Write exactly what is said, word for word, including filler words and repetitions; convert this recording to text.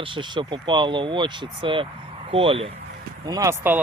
Перше, що попало в очі, це колір. Вона стала.